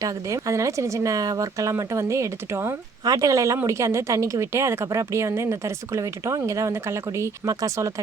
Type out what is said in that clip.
ஆகுது. அதனால சின்ன சின்ன ஒர்க்கெல்லாம் மட்டும் வந்து எடுத்துட்டோம். ஆட்டுகளை எல்லாம் முடிக்காந்து தண்ணிக்கு விட்டு அதுக்கப்புறம் அப்படியே வந்து இந்த தரிசுக்குள்ளே விட்டுட்டோம். இங்கே தான் வந்து கள்ளக்குடி மக்காசோளத்தை.